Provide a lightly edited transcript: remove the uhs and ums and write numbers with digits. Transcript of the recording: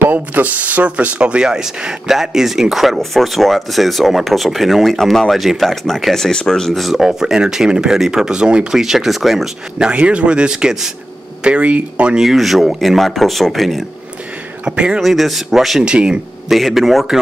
Above the surface of the ice. That is incredible. First of all, I have to say this is all my personal opinion only. I'm not alleging facts, not casting aspersions. This is all for entertainment and parody purposes only. Please check disclaimers. Now, here's where this gets very unusual in my personal opinion. Apparently, this Russian team, they had been working